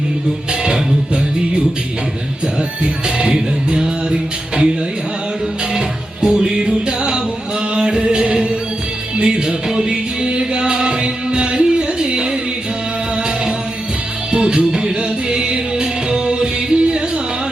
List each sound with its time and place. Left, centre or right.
0.6 s music: right
6.2 s music: centre
14.3 s music: right